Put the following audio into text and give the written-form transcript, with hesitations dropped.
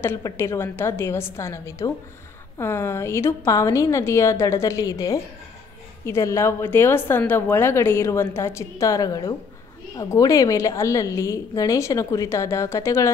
ಕಟ್ಟಲ್ಪಟ್ಟಿರುವಂತಹ ದೇವಸ್ಥಾನವಿದು. ಇದು ಪಾವನಿ ನದಿಯ ದಡದಲ್ಲಿ ಇದೆ. ಇದೆಲ್ಲ ದೇವಸ್ಥಾನದ ಒಳಗಡೆ ಇರುವಂತಹ ಚಿತ್ತಾರಗಳು. ಗೋಡೆಯ ಮೇಲೆ ಅಲ್ಲಲ್ಲಿ ಗಣೇಶನ ಕುರಿತಾದ ಕತೆಗಳ.